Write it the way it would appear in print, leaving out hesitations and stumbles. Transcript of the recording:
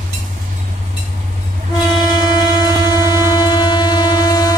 (no speech)